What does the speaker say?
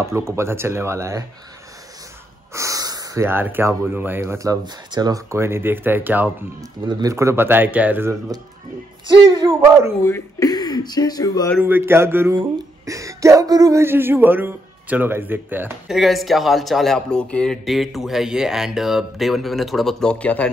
आप लोग को पता चलने वाला है। यार क्या बोलूँ भाई, मतलब चलो कोई नहीं, देखता है क्या, मतलब मेरे को तो पता है क्या है रिजल्ट। शीशु मारू, शीशु मारू, मैं क्या करूँ, क्या करूँ मैं शीशु मारू। चलो गाइस देखते हैं। हे गाइस, क्या हाल चाल है आप लोगों के? डे 2 है ये एंड डे 1 पे मैंने थोड़ा बहुत ब्लॉग किया था।